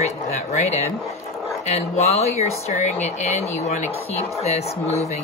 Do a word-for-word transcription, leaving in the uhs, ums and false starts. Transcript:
That right in. And while you're stirring it in, you wanna keep this moving.